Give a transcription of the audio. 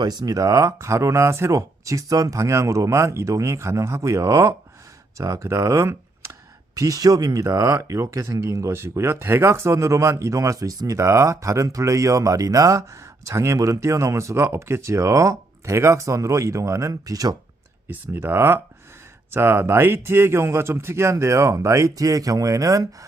있습니다. 가로나 세로, 직선 방향으로만 이동이 가능하고요. 자, 그 다음 비숍입니다. 이렇게 생긴 것이고요. 대각선으로만 이동할 수 있습니다. 다른 플레이어 말이나 장애물은 뛰어넘을 수가 없겠지요. 대각선으로 이동하는 비숍 있습니다. 자, 나이트의 경우가 좀 특이한데요. 나이트의 경우에는